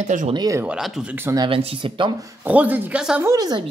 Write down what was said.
Ta journée, et voilà, tous ceux qui sont nés un 26 septembre, grosse dédicace à vous les amis.